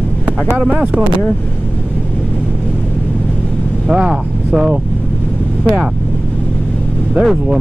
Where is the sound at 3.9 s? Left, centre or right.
Centre.